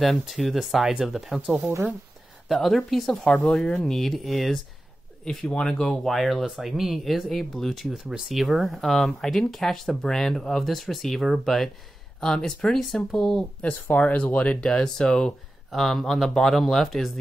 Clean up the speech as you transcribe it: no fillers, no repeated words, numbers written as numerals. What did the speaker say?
Them to the sides of the pencil holder. The other piece of hardware you'll need is, if you want to go wireless like me, is a Bluetooth receiver. I didn't catch the brand of this receiver, but it's pretty simple as far as what it does. So on the bottom left is